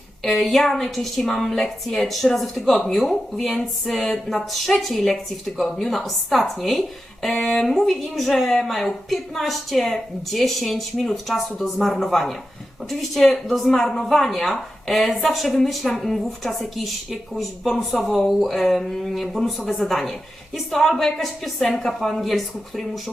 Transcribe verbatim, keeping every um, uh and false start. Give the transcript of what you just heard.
E, Ja najczęściej mam lekcje trzy razy w tygodniu, więc e, na trzeciej lekcji w tygodniu, na ostatniej, e, mówię im, że mają piętnaście dziesięć minut czasu do zmarnowania. Oczywiście do zmarnowania e, zawsze wymyślam im wówczas jakiś, jakąś bonusową, em, bonusowe zadanie. Jest to albo jakaś piosenka po angielsku, w której muszą